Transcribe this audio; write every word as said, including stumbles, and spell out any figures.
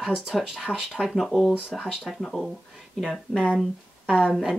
Has touched hashtag not all, so hashtag not all, you know, men, um, and